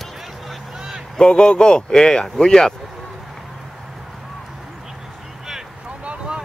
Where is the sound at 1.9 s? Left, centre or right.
Centre.